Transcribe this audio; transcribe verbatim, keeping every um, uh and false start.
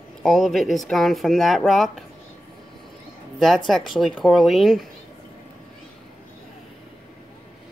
All of it is gone from that rock. That's actually coralline.